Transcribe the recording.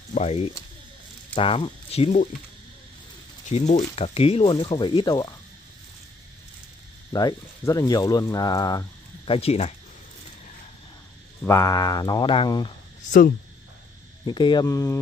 7, 8, 9 bụi. 9 bụi cả ký luôn chứ không phải ít đâu ạ. Đấy, rất là nhiều luôn các anh chị này. Và nó đang sưng những cái.